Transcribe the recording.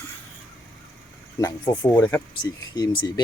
หนังฟูๆเลยครับ สีครีมสีเบ